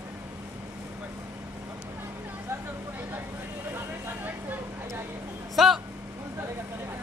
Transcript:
Sir.